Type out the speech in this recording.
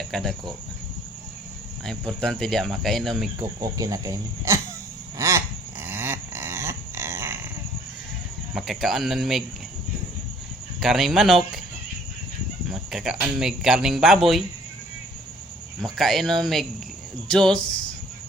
Kadako. Ang importante diya makainom mig Coke, okay na kay mi. Makakaon nan mig karning manok, makakaon mig karning baboy, makainom mig juice.